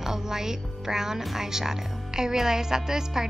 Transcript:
A light brown eyeshadow. I realized that this part